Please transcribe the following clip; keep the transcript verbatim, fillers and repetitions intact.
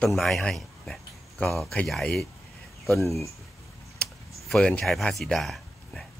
ต้นไม้ให้นะก็ขยาย ต้น เฟิร์นชายผ้าสีดานะ